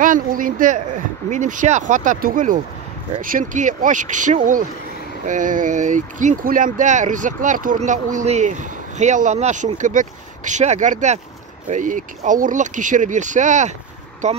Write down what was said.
Ул инде, минемчә, хата түгел ул. Чөнки ач кеше ул киң күләмдә ризыклар турында уйлый, хыяллана. Шун кебек кеше әгәр дә авырлык кичереп йөрсә,